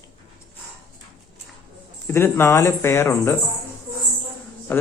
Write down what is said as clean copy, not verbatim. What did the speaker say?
ഇതിൽ 4 പെയറുണ്ട്. അത്.